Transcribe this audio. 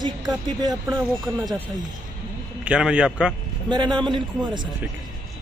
Copy पे अपना वो करना चाहता है। क्या नाम है जी आपका? मेरा नाम अनिल कुमार है सर। ठीक।